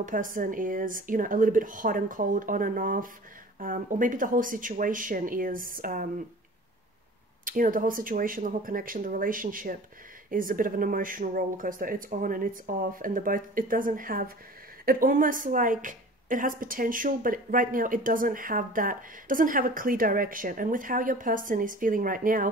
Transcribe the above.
Person is, you know, a little bit hot and cold, on and off, or maybe the whole situation is, you know, the whole situation, the whole connection, the relationship is a bit of an emotional roller coaster. It's on and it's off, and the both, it doesn't have, it almost like it has potential, but right now it doesn't have that, doesn't have a clear direction. And with how your person is feeling right now,